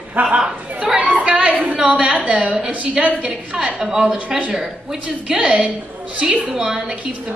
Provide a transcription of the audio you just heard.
Sora in disguise isn't all bad, though, and she does get a cut of all the treasure, which is good. She's the one that keeps the